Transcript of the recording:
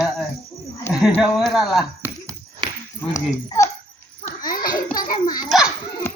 वर आला. मुलगी.